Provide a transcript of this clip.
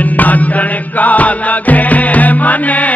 नाचण का लगे मने।